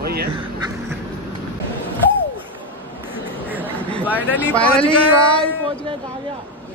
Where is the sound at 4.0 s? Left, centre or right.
Centre.